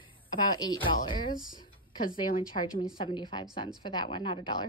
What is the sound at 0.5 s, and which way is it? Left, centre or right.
Speech, centre.